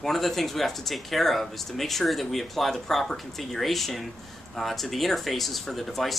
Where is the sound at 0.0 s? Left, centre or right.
Centre.